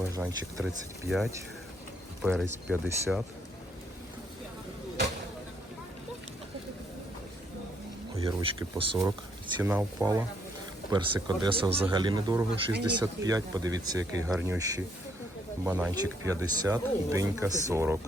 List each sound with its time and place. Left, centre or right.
0.1 s speech: centre
8.2 s speech: centre